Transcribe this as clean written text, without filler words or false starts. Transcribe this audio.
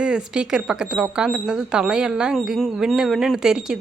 Speaker பக்கத்தில் உட்காந்துருந்தது தலையெல்லாம் விண்ணு விண்ணுன்னு தெரிக்குது.